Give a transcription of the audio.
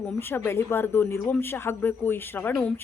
ವಂಶ ಬೆಳಿಬಾರ್ದು, ನಿರ್ವಂಶ ಆಗಬೇಕು, ಈ ಶ್ರವಣ ವಂಶ.